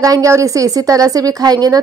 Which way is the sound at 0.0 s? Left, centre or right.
Right.